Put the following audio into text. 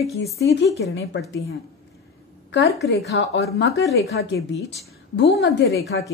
की सीधी किरणें पड़ती हैं। कर्क रेखा और मकर रेखा के बीच भूमध्य रेखा के।